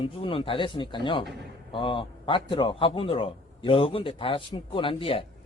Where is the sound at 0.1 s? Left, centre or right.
Left.